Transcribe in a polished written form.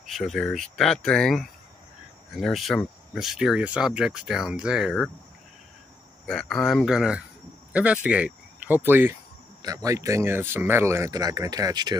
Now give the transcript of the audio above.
So there's that thing, and there's some mysterious objects down there that I'm gonna investigate. Hopefully that white thing has some metal in it that I can attach to.